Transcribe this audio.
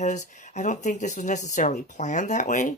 I don't think this was necessarily planned that way.